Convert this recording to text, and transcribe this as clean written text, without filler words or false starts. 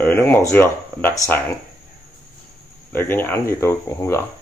Ở nước màu dừa đặc sản. Đây cái nhãn thì tôi cũng không rõ.